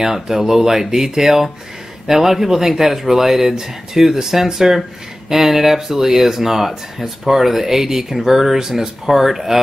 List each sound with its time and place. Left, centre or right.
0.0 s speech: centre